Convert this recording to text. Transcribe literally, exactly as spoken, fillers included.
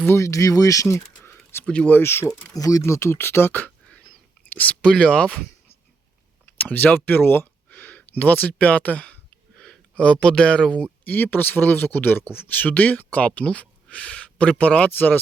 Дві вишні. Сподіваюсь, що видно тут так. Спиляв, взяв перо двадцять п'яте по дереву і просверлив таку дирку. Сюди капнув препарат. Зараз.